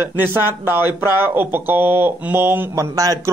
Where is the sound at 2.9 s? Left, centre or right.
Right.